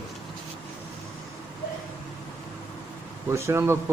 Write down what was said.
Question number